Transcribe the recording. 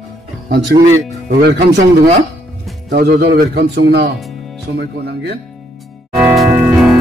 An·chingni welcome song donga. Da·o joljol welcome song-na somoiko on·anggen.